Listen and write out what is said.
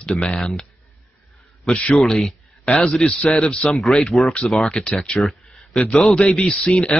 Demand. But surely, as it is said of some great works of architecture, that though they be seen